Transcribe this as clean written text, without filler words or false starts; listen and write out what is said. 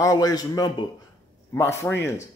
Always remember, my friends,